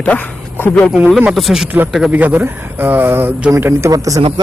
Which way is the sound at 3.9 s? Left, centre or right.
Right.